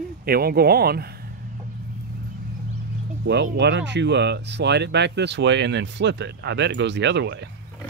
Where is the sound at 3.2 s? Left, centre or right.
Right.